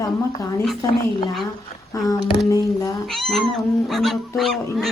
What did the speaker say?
ಅಮ್ಮ ಕಾಣಿಸ್ತಾನೇ ಇಲ್ಲ ಮೊನ್ನೆಯಿಂದ. ನಾನು ಒಂದೊತ್ತು ಹಿಂಗೆ.